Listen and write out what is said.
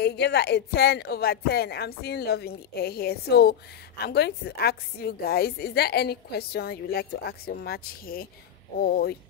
Give that a 10 over 10. I'm seeing love in the air here. So I'm going to ask you guys, is there any question you'd like to ask your match here, or